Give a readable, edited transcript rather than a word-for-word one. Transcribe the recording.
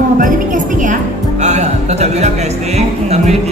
Oh, berarti ini casting ya? Ah, tetap casting, tapi di